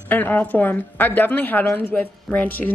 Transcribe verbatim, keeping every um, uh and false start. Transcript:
In all form. I've definitely had ones with ranch seasoning.